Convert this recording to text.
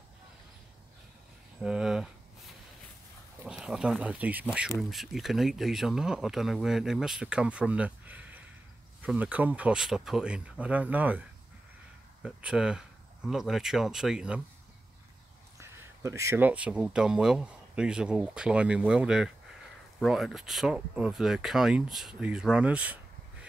I don't know if these mushrooms, you can eat these or not. I don't know where they must have come from the compost I put in. I don't know. But I'm not going to chance eating them. But the shallots have all done well. These are all climbing well. They're right at the top of their canes, these runners.